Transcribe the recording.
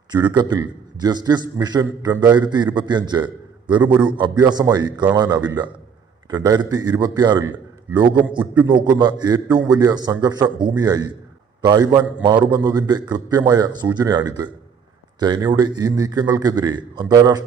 ചുരുക്കത്തിൽ justice mission 2025 വെറുമൊരു അഭ്യാസമായി കാണാനാവില്ല. 2026-ൽ ലോകം ഉറ്റുനോക്കുന്ന ഏറ്റവും വലിയ സംഘർഷ ഭൂമിയായി തായ്വാൻ മാറുമെന്നതിന്റെ കൃത്യമായ സൂചനയാണിത്. ചൈനയുടെ ഈ നീക്കങ്ങൾക്കെതിരെ അന്താരാഷ്ട്ര